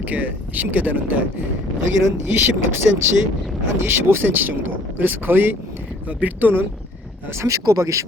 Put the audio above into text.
이렇게 심게 되는데 여기는 26cm, 한 25cm 정도. 그래서 거의 밀도는 30 곱하기